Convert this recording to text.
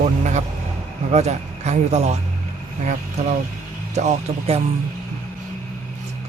บนนะครับ มันก็จะค้างอยู่ตลอด นะครับ ถ้าเราจะออกจากโปรแกรม